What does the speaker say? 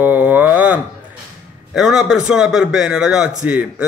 È una persona per bene, ragazzi.